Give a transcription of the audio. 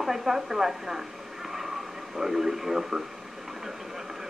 Play poker last night? I go get Jennifer.